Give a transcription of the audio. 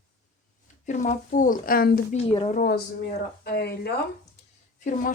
Фірма Pull and Bear, розмір L. Фірма.